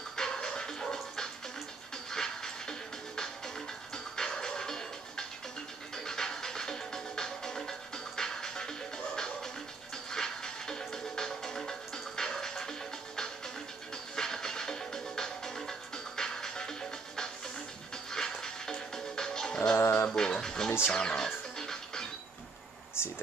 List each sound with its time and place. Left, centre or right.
0.2 s music: centre
2.0 s train: centre
3.9 s music: centre
18.1 s music: centre
20.9 s speech: centre
21.5 s music: centre
23.0 s a sound: left